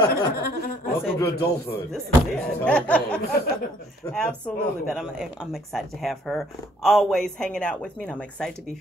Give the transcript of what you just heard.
Welcome to adulthood. This is it. This is how it goes. Absolutely. But I'm excited to have her always hanging out with me, and I'm excited to be